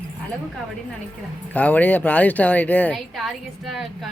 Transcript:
அளவு காவடின்னு நினைக்கிறேன். காவடி அப்புறம் ஆர்கெஸ்ட்ரா ரைட்டு. Night orchestra.